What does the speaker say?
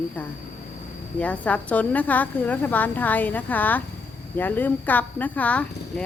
ค่ะ อย่าสับสนนะคะ คือรัฐบาลไทยนะคะ อย่าลืมกลับนะคะ